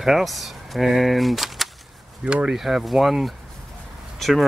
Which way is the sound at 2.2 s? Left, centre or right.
Right.